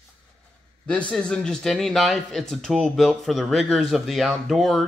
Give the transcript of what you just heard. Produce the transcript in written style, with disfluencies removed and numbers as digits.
This isn't just any knife, it's a tool built for the rigors of the outdoors.